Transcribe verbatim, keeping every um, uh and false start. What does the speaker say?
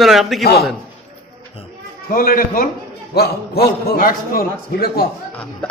আপনি কি বলেন? খোল, এটা খোল, খোল, খোল, মাস্ক খোল, খুলে ক।